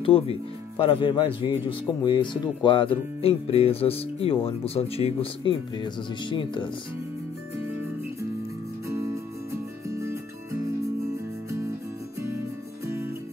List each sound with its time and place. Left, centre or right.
0.0 s speech: centre
8.8 s music: centre
12.8 s music: centre